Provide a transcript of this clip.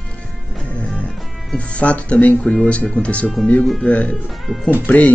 Um fato também curioso que aconteceu comigo, eu comprei